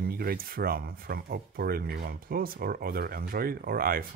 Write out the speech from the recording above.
Migrate from Oppo, Realme, OnePlus or other Android or iPhone.